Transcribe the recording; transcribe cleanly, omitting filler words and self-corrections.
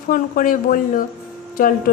Phone করে বলল, চল।